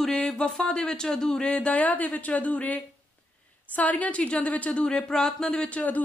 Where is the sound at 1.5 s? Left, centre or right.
Left.